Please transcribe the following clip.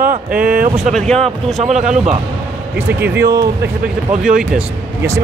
Όπως τα παιδιά από του Σαμόλα Καλούμπα. Είστε και οι δύο, έχετε από δύο ήττες. Για σήμερα.